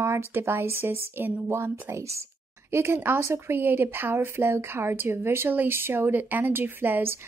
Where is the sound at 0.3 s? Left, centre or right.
Right.